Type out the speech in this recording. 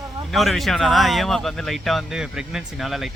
இன்னொரு விஷயம் என்னன்னா, ஏமாக்கு வந்து லைட்டாக வந்து ப்ரெக்னென்சினால லைட்டாக.